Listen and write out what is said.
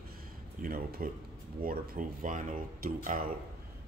You know, put waterproof vinyl throughout.